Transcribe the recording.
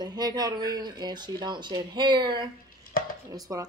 The heck out of me, and she don't shed hair. That's what I